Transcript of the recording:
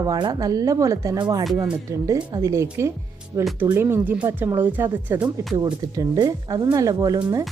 സവാള നല്ലപോലെ തന്നെ വാടി വന്നിട്ടുണ്ട്. അതിലേക്ക് വെളുത്തുള്ളിയും ഇഞ്ചിയും പച്ചമുളക് ചതച്ചതും ഇട്ട് കൊടുത്തിട്ടുണ്ട്. അതും നല്ലപോലെ ഒന്ന്